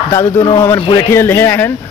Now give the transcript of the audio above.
दादू दोनों हमन बुलेटी लेहे आए हन।